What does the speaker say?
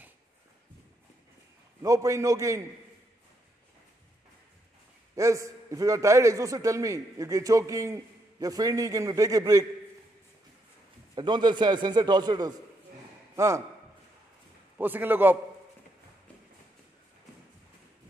No pain, no gain. Yes, if you are tired, exhausted, tell me. You get choking, you're fainting, you can take a break. I don't let censor torture us. Huh? Post single leg up.